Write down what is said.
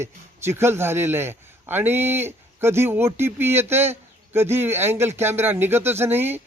चिखल झालेलं आहे आणि कधी OTP येते, कधी अँगल कॅमेरा निघतच नाही.